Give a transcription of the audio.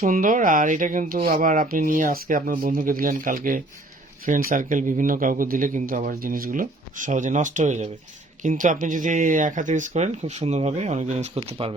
সুন্দর। আর এটা কিন্তু আবার আপনি নিয়ে আজকে আপনার বন্ধুকে দিলেন, কালকে ফ্রেন্ড সার্কেল বিভিন্ন কাউকে দিলে কিন্তু আবার জিনিসগুলো সহজে নষ্ট হয়ে যাবে। কিন্তু আপনি যদি এক হাতে ইউজ করেন, খুব সুন্দরভাবে অনেকদিন ইউজ করতে পারবেন।